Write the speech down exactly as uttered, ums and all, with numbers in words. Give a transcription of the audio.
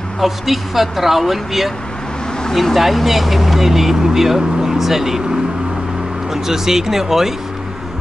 Auf dich vertrauen wir, in deine Hände legen wir unser Leben. Und so segne euch.